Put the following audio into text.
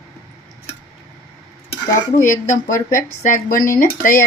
તો આપણું એકદમ પરફેક્ટ શાક બનીને તૈયાર.